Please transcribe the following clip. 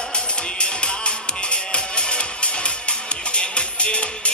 See in my hair. You can.